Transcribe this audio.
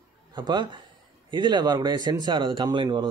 அப்போ இதில் வரக்கூடிய சென்சார் அது கம்ப்ளைண்ட் வரும்.